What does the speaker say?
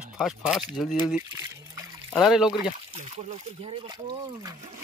Fast fast, जल्दी जल्दी आणा रे, लवकर घ्या. लवकर लवकर घ्या रे बापू.